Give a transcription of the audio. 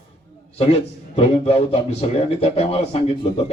सगळेच प्रवीण राऊत, आम्ही सगळे, आणि त्या टायमाला सांगितलं होतं.